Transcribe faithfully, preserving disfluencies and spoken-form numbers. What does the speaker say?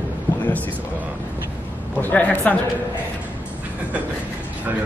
お願いしていいですか？いや、ひゃくさんじゅう。